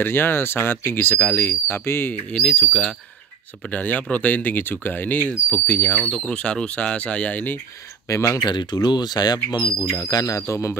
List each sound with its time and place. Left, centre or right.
0.0 s speech: left
2.3 s speech: centre
3.6 s speech: centre
8.1 s speech: left
8.5 s speech: left